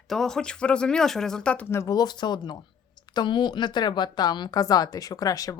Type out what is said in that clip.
То хоч ви розуміли, що результату б не було все одно. Тому не треба там казати, що краще.